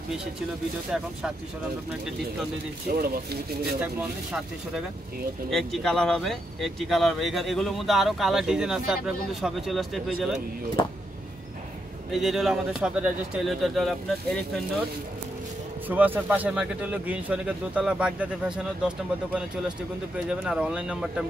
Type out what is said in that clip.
বেশি ছিল ভিডিওতে, এখন 3700 টাকা আমরা আপনাকে ডিসকাউন্ট দিয়ে দিচ্ছি। এটা থাকবে অনলি 3700 টাকা। একটি কালার হবে, একটি কালার হবে। এগুলোর মধ্যে আরো কালার ডিজাইন আছে, আপনারা কিন্তু শপে চলে আসতে পেয়ে যাবেন। এই যে এটা হলো আমাদের শপের অ্যাড্রেসটা, এটা হলো আপনার এলিফেন্ট রোড, সুভাষের পাশের মার্কেট হলো গ্রিন সনিকের দোতলা বাগদাদে ফ্যাশনের 10 নম্বর দোকানে চলে আসতে কিন্তু পেয়ে যাবেন। আর অনলাইন নাম্বারটা আমি